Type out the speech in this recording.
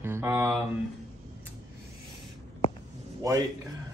White.